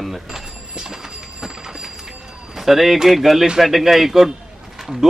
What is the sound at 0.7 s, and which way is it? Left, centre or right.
Train, centre.